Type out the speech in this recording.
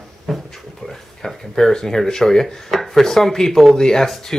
Which we'll put a kind of comparison here to show you. For some people, the S2